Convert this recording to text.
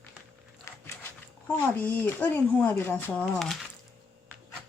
홍합이 어린 홍합이라서.